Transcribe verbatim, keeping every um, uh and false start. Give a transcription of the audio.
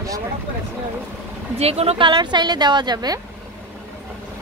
যে কোনো কালার চাইলে দেওয়া যাবে।